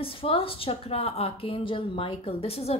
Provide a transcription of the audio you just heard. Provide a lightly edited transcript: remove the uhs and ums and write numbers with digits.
This first chakra, Archangel Michael, this is a